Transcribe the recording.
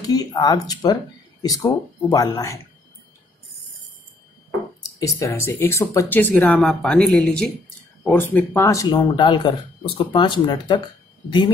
की आंच पर इसको उबालना है। इस तरह से 125 ग्राम आप पानी ले लीजिए और उसमें 5 लौंग डालकर उसको 5 मिनट तक धीमी।